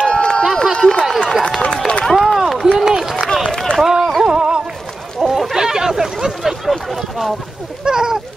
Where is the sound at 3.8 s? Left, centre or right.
Centre.